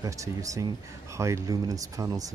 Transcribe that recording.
Better using high luminance panels.